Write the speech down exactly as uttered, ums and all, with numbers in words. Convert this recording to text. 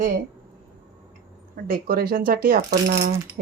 डेकोरेशनसाठी आपण.